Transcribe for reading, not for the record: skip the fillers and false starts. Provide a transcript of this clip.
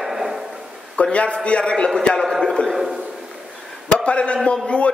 Kon 20 yar rek la ko njaalookat bi ëppale. Ba pare nag moom ñu woo.